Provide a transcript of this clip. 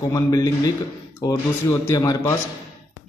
Common building brick, और दूसरी होती है हमारे पास।